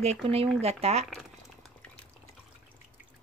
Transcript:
Lagay ko na yung gata.